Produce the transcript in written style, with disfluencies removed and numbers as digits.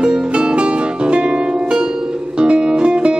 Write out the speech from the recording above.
(no speech)